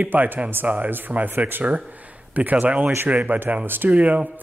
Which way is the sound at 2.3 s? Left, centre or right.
Right.